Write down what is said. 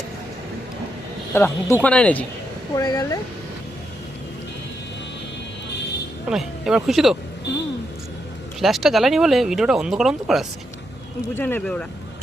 দাদা দুখানা এনেছি। পড়ে গেলে। মানে এবার খুশি তো? ফ্ল্যাশটা জ্বালানি বলে ভিডিওটা অন্ধকার অন্ধকার আসছে। বুঝে নেবে ওরা।